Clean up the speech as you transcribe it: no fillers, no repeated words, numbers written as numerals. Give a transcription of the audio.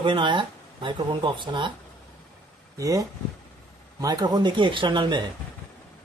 आया, माइक्रोफोन का ऑप्शन आया। ये माइक्रोफोन देखिए एक्सटर्नल में है।